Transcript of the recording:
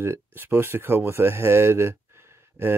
It's supposed to come with a head.